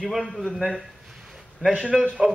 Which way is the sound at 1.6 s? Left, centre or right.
Right.